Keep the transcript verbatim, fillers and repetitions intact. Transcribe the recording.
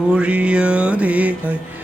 ஒழியாதே.